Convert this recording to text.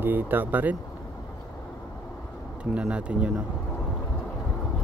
Kita pa rin. Tingnan natin yun, oh.